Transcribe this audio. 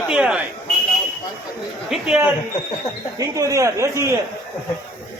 70, 75, 80.